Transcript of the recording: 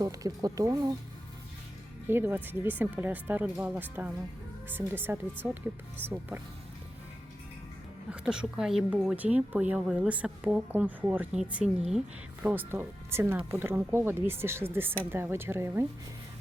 Котону і 28 поліестеру 2 еластану. 70% супер. А хто шукає боді, появилися по комфортній ціні. Просто ціна подарункова 269 гривень.